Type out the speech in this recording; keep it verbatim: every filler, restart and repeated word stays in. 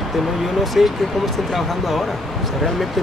No, yo no sé qué, cómo estén trabajando ahora. O sea, realmente.